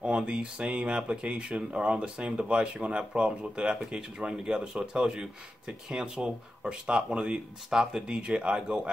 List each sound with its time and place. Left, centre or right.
0.0 s speech: centre